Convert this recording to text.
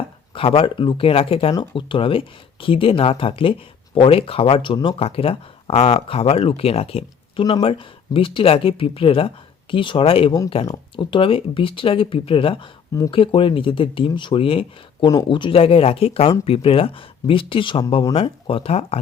খাবার লুকিয়ে রাখে কেন? উত্তর হবে, খিদে না থাকলে পরে খাওয়ার জন্য কাকেরা খাবার লুকিয়ে রাখে। 2 নম্বর, বৃষ্টির আগে পিঁপড়েরা কি সরায় এবং কেন? উত্তর হবে, বৃষ্টির আগে পিঁপড়েরা মুখে করে নিজেদের ডিম সরিয়ে কোনো উঁচু জায়গায় রাখে, কারণ পিঁপড়েরা বৃষ্টির সম্ভাবনার কথা।